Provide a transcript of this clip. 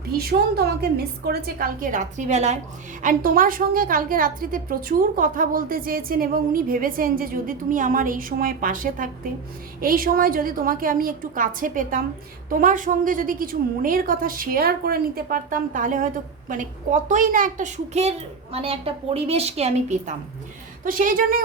ভীষণ তোমাকে মিস করেছে কালকে রাত্রিবেলায়, অ্যান্ড তোমার সঙ্গে কালকে রাত্রিতে প্রচুর কথা বলতে চেয়েছেন এবং উনি ভেবেছেন যে যদি তুমি আমার এই সময় পাশে থাকতে, এই সময় যদি তোমাকে আমি একটু কাছে পেতাম, তোমার সঙ্গে যদি কিছু মনের কথা শেয়ার করে নিতে পারতাম, তাহলে হয়তো মানে কতই না একটা সুখের মানে একটা পরিবেশকে আমি পেতাম। তো সেই জন্যই।